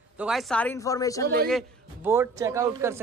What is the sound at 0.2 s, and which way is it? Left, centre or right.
Speech, centre.